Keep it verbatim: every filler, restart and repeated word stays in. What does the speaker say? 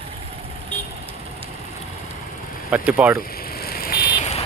Pattipadu.